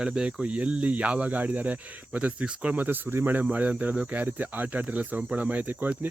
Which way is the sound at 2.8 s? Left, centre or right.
Right.